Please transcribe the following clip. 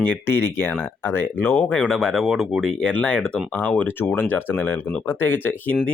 ഞെട്ടിയിരിക്കുകയാണ്. അതെ, ലോകയുടെ വരവോടുകൂടി എല്ലായിടത്തും ആ ഒരു ചൂടൻ ചർച്ച നിലനിൽക്കുന്നു. പ്രത്യേകിച്ച് ഹിന്ദി.